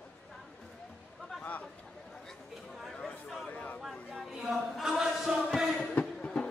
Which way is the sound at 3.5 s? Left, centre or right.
Left.